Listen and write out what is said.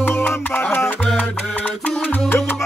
Nwambada. Happy birthday to you. Egwu.